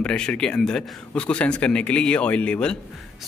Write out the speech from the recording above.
Compressor के अंदर, उसको सेंस करने के लिए ये ऑयल लेवल।